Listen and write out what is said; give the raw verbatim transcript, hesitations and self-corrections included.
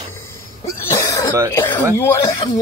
But what? You want?